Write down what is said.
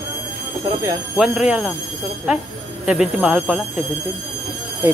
Masarap yan. 1 riyal lang. Masarap yan. Ay, 70 mahal pala. 17.